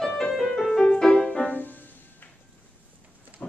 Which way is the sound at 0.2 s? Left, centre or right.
Centre.